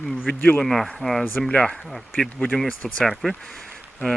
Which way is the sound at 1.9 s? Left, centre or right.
Centre.